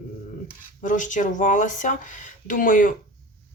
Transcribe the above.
Розчарувалася. Думаю,